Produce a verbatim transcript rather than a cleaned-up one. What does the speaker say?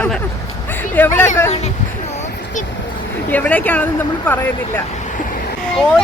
എവിടെ എവിടേക്കാണെന്ന് നമ്മൾ പറയുന്നില്ല.